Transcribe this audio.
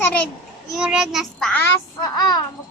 Sa red, yung red nasa taas. Oo.